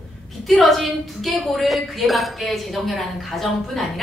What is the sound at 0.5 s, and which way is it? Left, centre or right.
A woman's voice, centre.